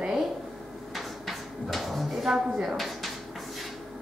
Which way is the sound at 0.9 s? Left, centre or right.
Centre.